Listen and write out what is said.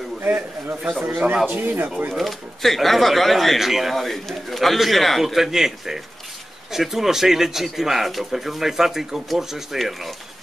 Hanno fatto la leggina, poi dopo. Sì, hanno fatto la leggina. La leggina non conta niente. Se tu non sei legittimato perché non hai fatto il concorso esterno.